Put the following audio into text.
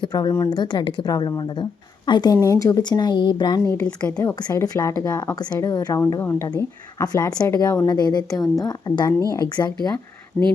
Problem ఉండదు, థ్రెడ్కి problem ఉండదు. అయితే నేను చూపించిన ఈ బ్రాండ్ నీడిల్స్కి అయితే ఒక సైడ్ ఫ్లాట్గా, ఒక సైడ్ రౌండ్గా ఉంటుంది. ఆ ఫ్లాట్ సైడ్గా ఉన్నది ఏదైతే ఉందో దాన్ని ఎగ్జాక్ట్గా.